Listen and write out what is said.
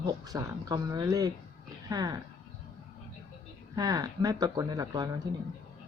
63คำนวณเลข5 5ไม่ปรากฏในหลักร้อยรางวัลที่หนึ่ง